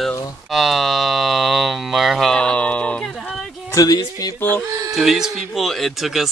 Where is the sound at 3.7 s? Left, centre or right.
Left.